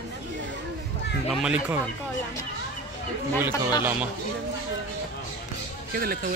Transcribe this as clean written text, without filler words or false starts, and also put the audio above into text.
लामा लिखा हुआ है, वो लिखा हुआ है लामा। किधर लिखा हुआ?